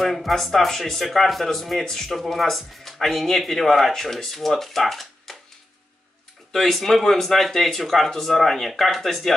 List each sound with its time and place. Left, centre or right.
0.0 s speech: centre
6.5 s speech: centre